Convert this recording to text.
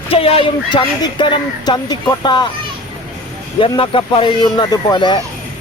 തീർച്ചയായും ചന്തിക്കനം ചന്തിക്കൊട്ട എന്നൊക്കെ പറയുന്നത് പോലെ.